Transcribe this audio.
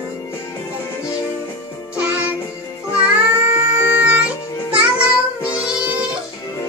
Then you can fly. Follow me.